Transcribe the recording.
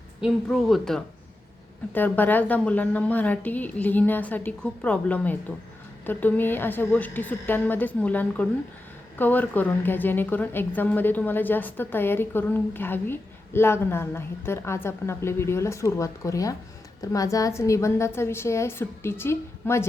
Improve होतं. तर बऱ्याचदा मुलांना मराठी लिहिण्यासाठी खूप प्रॉब्लेम येतो. तर तुम्ही अशा गोष्टी सुट्ट्यांमध्येच मुलांकडून कवर करून घ्या, जेणेकरून एक्झाममध्ये तुम्हाला जास्त तयारी करून घ्यावी लागणार नाही. तर आज आपण आपल्या व्हिडिओला सुरुवात करूया. तर माझा आज निबंधाचा विषय आहे सुट्टीची मजा.